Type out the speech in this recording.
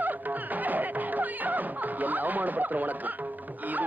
என்ன அவமானப்படுத்துற உனக்கு இது.